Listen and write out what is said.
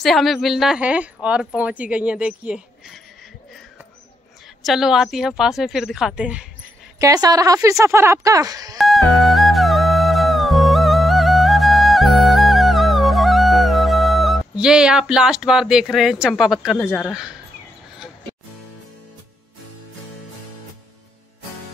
से हमें मिलना है और पहुंच ही गई हैं, देखिए। चलो आती हैं पास में, फिर दिखाते हैं। कैसा रहा फिर सफ़र आपका? ये आप लास्ट बार देख रहे हैं चंपावत का नज़ारा।